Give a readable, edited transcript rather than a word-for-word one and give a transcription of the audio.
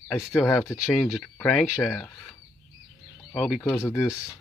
I still have to change the crankshaft, all because of this.